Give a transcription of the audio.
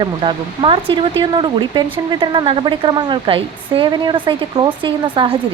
ഉണ്ടാകും. March 21-ഓടുകൂടി pension വിതരണ നടപടിക്രമങ്ങൾക്കായി സേവനയുടെ site close ചെയ്യുന്ന സാഹചര്യം.